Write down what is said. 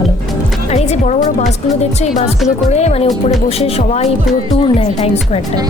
আর এই যে বড় বড় বাসগুলো দেখছো, এই বাসগুলো করে মানে উপরে বসে সবাই পুরো ট্যুর নেয় টাইমস স্কোয়ারটা।